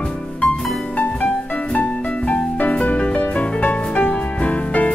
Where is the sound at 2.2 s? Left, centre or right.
Left.